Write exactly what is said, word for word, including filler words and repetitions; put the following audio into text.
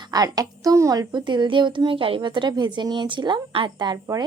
আর একদম অল্প তেল দিয়ে প্রথমে কারি পাতাটা ভেজে নিয়েছিলাম, আর তারপরে।